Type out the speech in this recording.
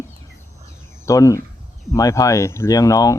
ต้นไม้ไผ่เลี้ยงน้อง